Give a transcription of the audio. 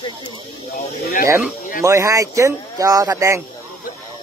Điểm 12-9 cho Thạch Đen.